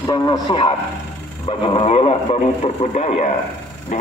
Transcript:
Dan nasihat bagi mengelak dari terpedaya.